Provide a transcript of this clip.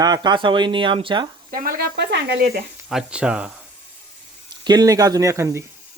हा कासा वहिनी आमच्या. त्या मला गप्पा सांगायला येत्या. अच्छा, केली नाही का अजून एखादी?